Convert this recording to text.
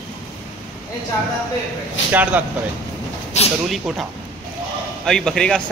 ये 4 दांत पे। 4 दांत पर है, करोली कोठा। अभी बकरे का।